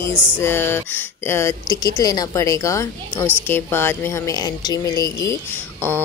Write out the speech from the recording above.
Ticket लेना पड़ेगा, उसके बाद में हमें एंट्री मिलेगी। और।